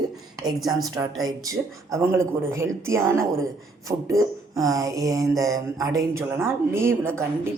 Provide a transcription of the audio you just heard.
Exam start ஆயிடுச்சு. அவங்களுக்கு ஒரு ஹெல்த்தியான ஒரு ஃபுட்டு இந்த அடைன்னு சொல்லலாம். லீவில் கண்டிப்பாக.